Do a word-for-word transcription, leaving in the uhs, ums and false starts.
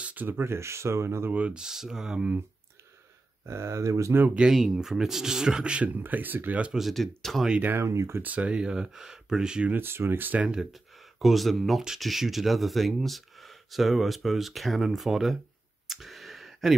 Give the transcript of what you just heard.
To the British. So in other words, um, uh, there was no gain from its destruction, basically. I suppose it did tie down, you could say, uh, British units to an extent. It caused them not to shoot at other things. So I suppose cannon fodder. Anyway.